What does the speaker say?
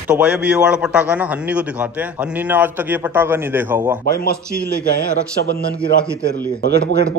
तो भाई अब ये वाला पटाखा ना हन्नी को दिखाते हैं। हन्नी ने आज तक ये पटाखा नहीं देखा हुआ। भाई मस्त चीज लेके आए हैं, रक्षाबंधन की राखी तेरे लिए। पकड़ पकड़।